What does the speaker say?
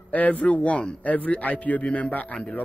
Everyone, every IPOB member and the